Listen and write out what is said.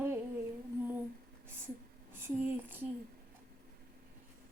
Мусики.